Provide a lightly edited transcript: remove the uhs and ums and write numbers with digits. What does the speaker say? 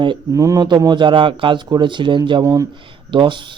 ন্যূনতম যারা কাজ করেছিলেন, যেমন 10